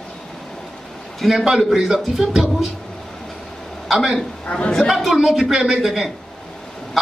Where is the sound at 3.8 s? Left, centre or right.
Centre.